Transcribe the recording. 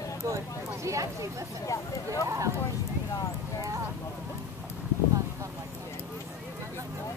Good. She actually listens. Yeah, there's no questions at all. Yeah.